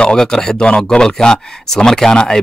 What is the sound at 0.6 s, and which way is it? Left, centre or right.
Speech, left.